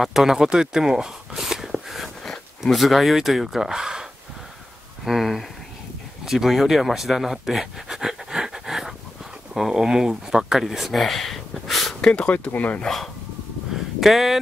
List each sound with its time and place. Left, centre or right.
0.0 s speech: centre
5.0 s a sound: centre
6.2 s speech: centre
12.0 s speech: centre
12.8 s speech: centre